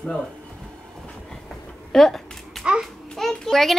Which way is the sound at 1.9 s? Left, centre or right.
Centre.